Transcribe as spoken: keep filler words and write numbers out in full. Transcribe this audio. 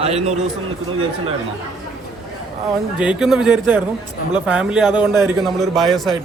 ആയിരം നൂറ് ദിവസം നിൽക്കുന്നു വിചാരിച്ചിട്ടുണ്ടായിരുന്നോ? അവൻ ജയിക്കുമെന്ന് വിചാരിച്ചായിരുന്നു. നമ്മളെ ഫാമിലി അതുകൊണ്ടായിരിക്കും നമ്മളൊരു ബയസ് ആയിട്ട്.